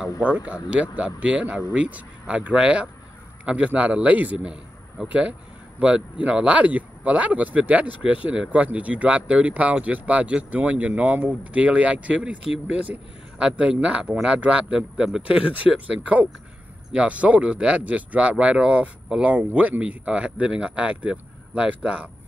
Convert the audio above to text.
I work, I lift, I bend, I reach, I grab. I'm just not a lazy man, okay? But, you know, a lot of us fit that description. And the question, did you drop 30 pounds just by just doing your normal daily activities, keeping busy? I think not. But when I dropped the potato chips and Coke, you know, sodas, that just dropped right off along with me living an active lifestyle.